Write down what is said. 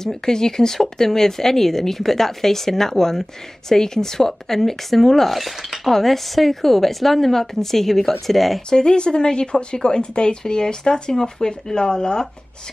Because you can swap them with any of them. You can put that face in that one. So you can swap and mix them all up. Oh, they're so cool. Let's line them up and see who we got today. So these are the Mojipops we got in today's video, starting off with Lala.